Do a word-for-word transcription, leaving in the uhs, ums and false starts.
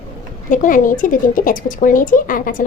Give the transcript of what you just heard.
দেখুন, আর নিয়েছি দু তিনটে পেঁয়াজ কুচি করে নিয়েছি আর কাঁচা।